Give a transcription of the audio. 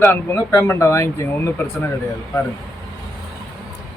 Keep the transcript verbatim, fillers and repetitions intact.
அனுப்புங்க, பேமெண்ட்டை வாங்கிக்கோங்க, ஒன்றும் பிரச்சனை கிடையாது. பாருங்கள்.